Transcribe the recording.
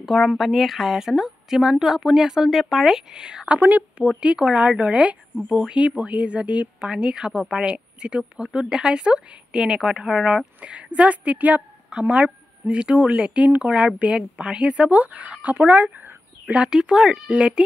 গৰম পানীয়ে খাই আছে ন, যিমানটো আপুনি আচলতে পাৰে, আপুনি পটি কৰাৰ দৰে বহি বহি যদি পানী খাব পাৰে, যিটো ফটোত দেখাইছোঁ তেনেকুৱা ধৰণৰ, জাষ্ট তেতিয়া আমাৰ যিটো লেট্ৰিন কৰাৰ বেগ বাঢ়ি যাব। আপোনাৰ ৰাতিপুৱাৰ লেট্ৰিন।